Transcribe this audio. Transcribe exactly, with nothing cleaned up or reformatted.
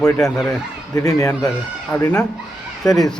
போயிட்டே இருந்தார், திடீர்னு இறந்தார் அப்படின்னா சரி.